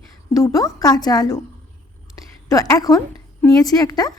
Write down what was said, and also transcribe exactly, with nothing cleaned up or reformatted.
দুটো কাঁচা আলু। তো এখন নিয়েছি একটা।